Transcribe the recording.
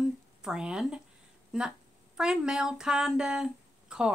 Friend, not friend mail kinda card.